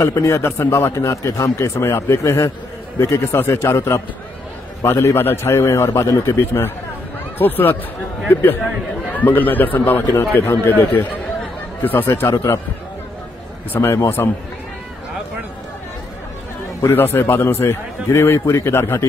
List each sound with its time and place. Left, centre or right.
0.0 s a man's voice: left
13.9 s a man's voice: left
16.9 s a man's voice: left